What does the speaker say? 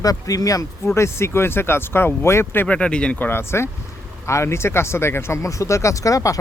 Premium, পুরোটাই সিকোয়েন্সের কাজ করা, ওয়েব টাইপের একটা ডিজাইন করা আছে। আর নিচের কাজটা দেখেন, সম্পূর্ণ সুতার কাজ করা।